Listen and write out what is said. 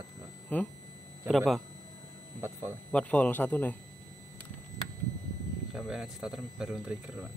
Berapa? 4 volt. 4 volt satu nih. Sampai starter baru trigger, Pak.